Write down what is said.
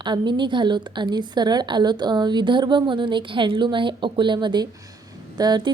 आम्ही निघालोत आणि सरळ आलोत विदर्भ म्हणून एक हँडलूम आहे अकोल्यामध्ये, तर.